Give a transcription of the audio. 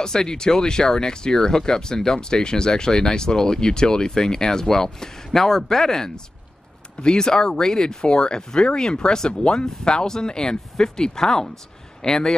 Outside utility shower next to your hookups and dump station is actually a nice little utility thing as well. Now our BedEnds, these are rated for a very impressive 1,050 pounds, and they